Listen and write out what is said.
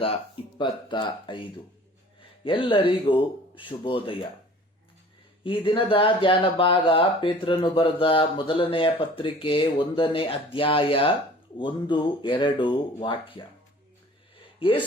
25. ಎಲ್ಲರಿಗೂ ಶುಭೋದಯ. ಈ ದಿನದ ಧ್ಯಾನ ಭಾಗ ಪೇತ್ರನು ಬರೆದ ಮೊದಲನೆಯ ಪತ್ರಿಕೆ 1ನೇ ಅಧ್ಯಾಯ 1-2 ವಾಕ್ಯ. ಯೇಸು.